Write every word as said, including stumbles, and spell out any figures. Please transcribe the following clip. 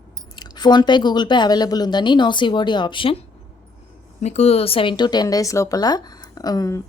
PhonePe, Google pay available ఉందండి. No COD option. మీకు seven to ten days లోపల.